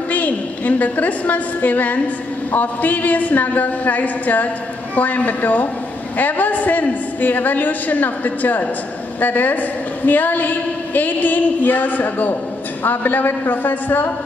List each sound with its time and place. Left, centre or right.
0.1 s a woman's voice: left